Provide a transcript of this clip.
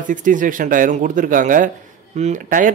16 section டயரும் கொடுத்துருக்காங்க. Tyre.